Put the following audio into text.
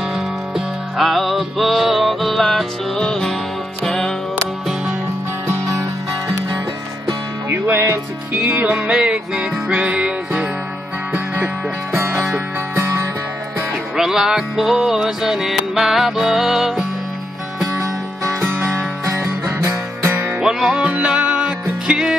High above the lights of town. You and tequila make me crazy. That's awesome. You run like poison in my blood. One more night could kill.